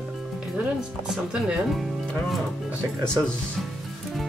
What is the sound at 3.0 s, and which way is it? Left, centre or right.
Speech, centre.